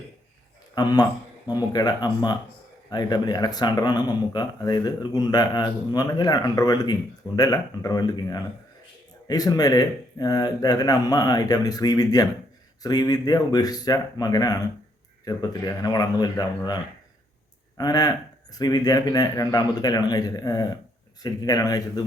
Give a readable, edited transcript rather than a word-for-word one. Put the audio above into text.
അമ്മ, മമ്മൂക്കയുടെ അമ്മ ആയിട്ട് അഭിനയ അലക്സാണ്ടറാണ് മമ്മൂക്ക. അതായത് ഒരു ഗുണ്ട എന്ന് പറഞ്ഞു കഴിഞ്ഞാൽ അണ്ടർവേൾഡ് കിങ്, ഗുണ്ടയല്ല, അണ്ടർവേൾഡ് കിങ് ആണ്. ഈ സിനിമയിൽ ഇദ്ദേഹത്തിന്റെ അമ്മ ആയിട്ട് അഭിനയ ശ്രീവിദ്യയാണ്. ശ്രീവിദ്യ ഉപേക്ഷിച്ച മകനാണ് ചെറുപ്പത്തിൽ, അങ്ങനെ വളർന്നു വലുതാവുന്നതാണ്. അങ്ങനെ ശ്രീവിദ്യനെ പിന്നെ രണ്ടാമത് കല്യാണം കഴിച്ചത്, ശരിക്കും കല്യാണം കഴിച്ചത്.